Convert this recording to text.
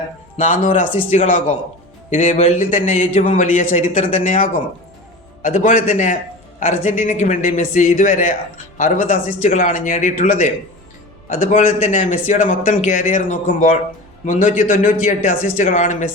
400 അസിസ്റ്റുകളാകും. ഇത് വേൾഡിൽ തന്നെ ഏറ്റവും വലിയ ചരിത്രം തന്നെയാകും. അതുപോലെ തന്നെ അർജന്റീനയ്ക്ക് വേണ്ടി മെസ്സി ഇതുവരെ 60 അസിസ്റ്റുകളാണ് നേടിയിട്ടുള്ളത്. അതുപോലെ തന്നെ മെസ്സിയുടെ മൊത്തം കാരിയർ നോക്കുമ്പോൾ 398 അസിസ്റ്റുകളാണ് മെസ്സി.